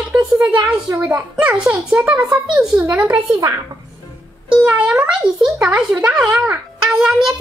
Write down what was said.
Precisa de ajuda. Não, gente, eu tava só fingindo, eu não precisava. E aí a mamãe disse, então ajuda ela. Aí a minha